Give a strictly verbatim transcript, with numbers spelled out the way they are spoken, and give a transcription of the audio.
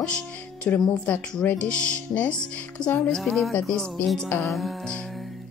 To remove that reddishness, because I always believe that these beans are.